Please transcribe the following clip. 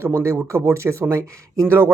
ఉంది, would cupboard చేసి ఉన్నాయి. ఇందులో.